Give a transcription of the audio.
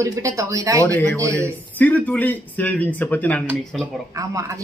குறிப்பிட்ட தொகை தான் ஒரு சிறு துளி சேவிங்ஸை பத்தி நாங்க இன்னைக்கு சொல்ல போறோம். ஆமா, அது.